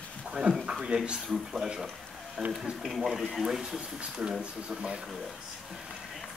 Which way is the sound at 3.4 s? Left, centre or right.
Centre.